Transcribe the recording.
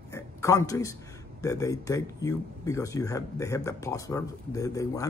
Countries that they take you because they have the passport that they want.